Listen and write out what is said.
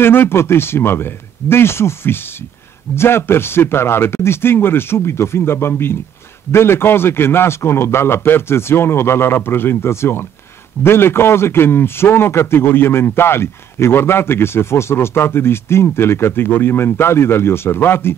Se noi potessimo avere dei suffissi già per separare, per distinguere subito fin da bambini delle cose che nascono dalla percezione o dalla rappresentazione, delle cose che sono categorie mentali, e guardate che se fossero state distinte le categorie mentali dagli osservati,